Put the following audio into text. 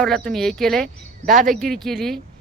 तुम्ही हे केले, दादागिरी केली.